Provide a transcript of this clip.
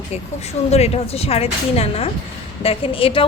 ওকে, খুব সুন্দর। এটা হচ্ছে 3.5 আনা। দেখেন, এটাও।